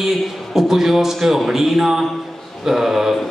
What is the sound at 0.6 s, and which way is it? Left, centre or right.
A man's voice, centre.